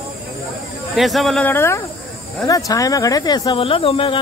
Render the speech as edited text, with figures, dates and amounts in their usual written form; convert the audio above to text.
तेज से बोलो थोड़ा सा, अरे छाए में खड़े, तेज से बोलो, दो में।